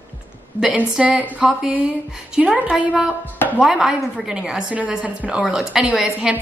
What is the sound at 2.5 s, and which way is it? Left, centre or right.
Speech, right.